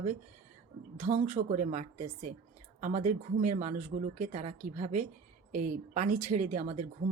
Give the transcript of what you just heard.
ধ্বংস করে মারতেছে। আমাদের ঘুমের মানুষগুলোকে তারা কিভাবে এই পানি ছেড়ে দিয়ে আমাদের ঘুম।